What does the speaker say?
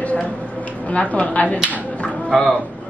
And that's what I didn't have this one. Oh.